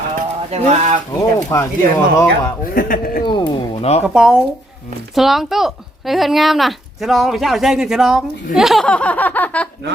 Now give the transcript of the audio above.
จังว่า โอ้ ผ้าขี้ริ้วห่อทองว่ะ โอ้ เนาะ กระเป๋า ฉลองตู้ ได้เฮือนงามนะ ฉลอง ไปเช่าใช้เงินฉลอง